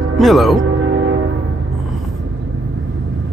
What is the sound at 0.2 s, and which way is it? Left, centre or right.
Speech, centre.